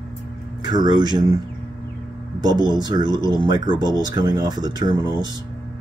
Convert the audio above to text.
Corrosion bubbles or little micro bubbles coming off of the terminals.